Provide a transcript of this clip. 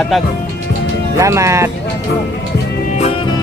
Tag. Salamat.